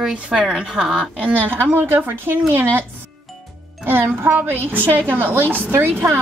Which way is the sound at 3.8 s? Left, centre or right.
Right.